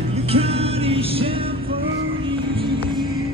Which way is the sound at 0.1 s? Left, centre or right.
Centre.